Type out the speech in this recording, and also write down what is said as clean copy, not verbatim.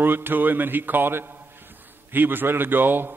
Threw it to him, and he caught it. He was ready to go.